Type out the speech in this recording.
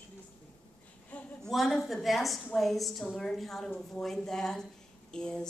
One of the best ways to learn how to avoid that is